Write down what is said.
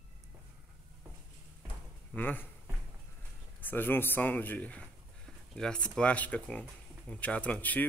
Né? Essa junção de artes plásticas com um teatro antigo.